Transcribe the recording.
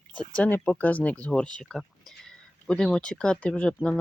Це не показник з горщика. Будемо чекати вже на.